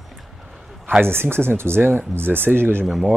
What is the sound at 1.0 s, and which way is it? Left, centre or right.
Speech, right.